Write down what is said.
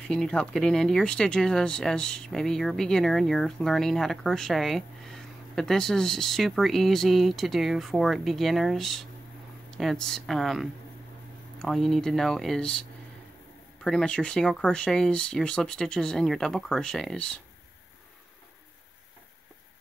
If you need help getting into your stitches, as maybe you're a beginner and you're learning how to crochet. But this is super easy to do for beginners. It's all you need to know is pretty much your single crochets, your slip stitches, and your double crochets.